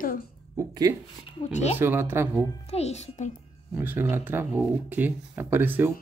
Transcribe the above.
O quê? O quê? Meu celular travou. Que é isso, pai? Meu celular travou. O quê? Apareceu.